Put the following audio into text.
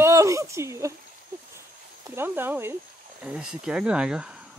Oh, mentira. Grandão ele. Esse aqui é grande, ó.